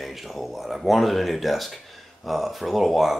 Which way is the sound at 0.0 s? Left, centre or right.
Centre.